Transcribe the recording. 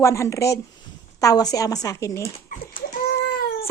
100. Tawa si ama sa akin eh.